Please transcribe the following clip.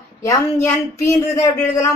எம்என்பின்னு இருந்தால் எப்படி எழுதலாம்?